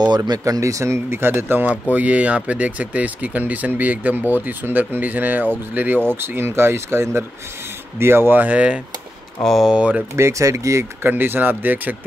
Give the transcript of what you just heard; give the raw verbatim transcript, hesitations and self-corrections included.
और मैं कंडीशन दिखा देता हूँ आपको। ये यहाँ पे देख सकते हैं, इसकी कंडीशन भी एकदम बहुत ही सुंदर कंडीशन है। ऑक्सिलरी ऑक्स इनका इसका अंदर दिया हुआ है और बैक साइड की एक कंडीशन आप देख सकते।